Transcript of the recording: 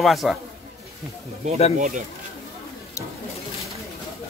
Wasser. Water, water.